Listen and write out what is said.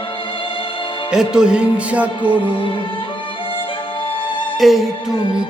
এত হিংসা করো, এই তুমি।